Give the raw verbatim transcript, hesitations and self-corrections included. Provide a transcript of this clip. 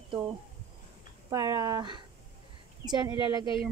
Ito para dyan ilalagay yung